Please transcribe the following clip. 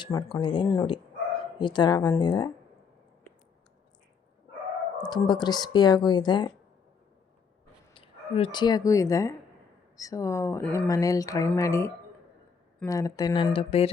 ಮಾಡ್ಕೊಂಡಿದ್ದೀನಿ ನೋಡಿ, ಈ ಥರ ಬಂದಿದೆ. ತುಂಬ ಕ್ರಿಸ್ಪಿಯಾಗೂ ಇದೆ, ರುಚಿಯಾಗೂ ಇದೆ. ಸೊ ನಿಮ್ಮ ಮನೇಲಿ ಟ್ರೈ ಮಾಡಿ. ಮತ್ತು ನಂದು ಬೇರೆ.